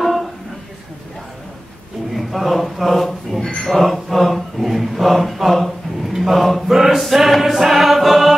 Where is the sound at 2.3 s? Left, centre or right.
Centre.